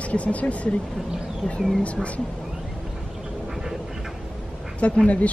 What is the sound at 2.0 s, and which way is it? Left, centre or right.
Speech, centre.